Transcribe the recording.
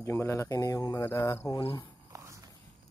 Medyo malalaki na yung mga dahon.